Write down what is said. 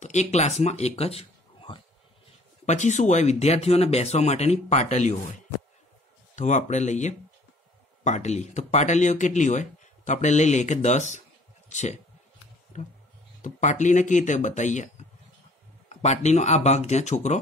તો એક ક્લાસમાં એક જ હોય. પછી શું હોય? વિદ્યાર્થીઓને બેસવા માટેની પાટલીઓ હોય. તો હવે આપણે લઈએ પાટલી. તો પાટલીઓ કેટલી હોય? તો આપણે લઈ લઈએ કે 10 છે. તો પાટલીને કેવી રીતે બતાવીએ? પાટલીનો આ ભાગ જ્યાં છોકરો